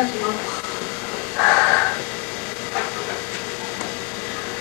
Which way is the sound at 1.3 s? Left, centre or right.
Centre.